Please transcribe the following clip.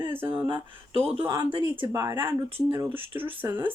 O yüzden ona doğduğu andan itibaren rutinler oluşturursanız.